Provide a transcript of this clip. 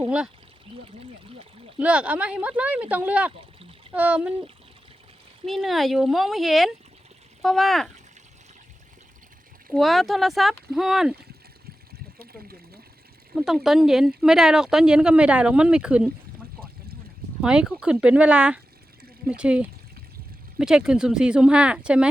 ถุงละ เลือกนะเนี่ยเลือกเลือก เลือกเอามาให้หมดเลยไม่ต้องเลือก เออ มันมีเนื้ออยู่มองไม่เห็น เพราะว่า กลัวโทรศัพท์ฮ้อน มันต้องตอนเย็นเนาะ มันต้องตอนเย็น ไม่ได้หรอกตอนเย็นก็ไม่ได้หรอกมันไม่ขึ้น มันกอดกันอยู่นะ หอยเขาขึ้นเป็นเวลา ไม่ใช่ขึ้นสุ่มสี่สุ่มห้าใช่ไหม